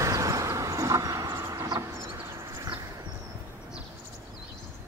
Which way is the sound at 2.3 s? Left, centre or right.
Right.